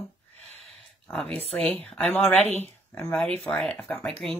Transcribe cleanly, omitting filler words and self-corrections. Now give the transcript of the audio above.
Obviously, I'm all ready. I'm ready for it. I've got my green